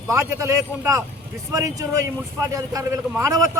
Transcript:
బాధ్యత లేకుండా విస్మరించారు ఈ మున్సిపాలిటీ అధికారులు. వీళ్ళకు మానవత్వం.